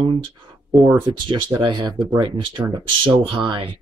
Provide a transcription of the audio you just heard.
Or if it's just that I have the brightness turned up so high.